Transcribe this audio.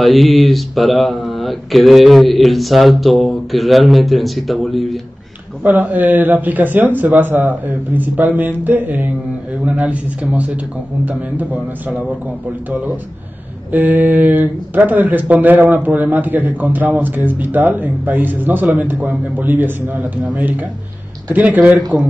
País para que dé el salto que realmente necesita Bolivia. Bueno, la aplicación se basa principalmente en un análisis que hemos hecho conjuntamente por nuestra labor como politólogos. Trata de responder a una problemática que encontramos que es vital en países, no solamente en Bolivia, sino en Latinoamérica, que tiene que ver con